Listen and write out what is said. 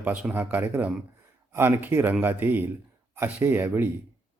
पासून हा कार्यक्रम आणखी रंगात येईल, असे यावेळी.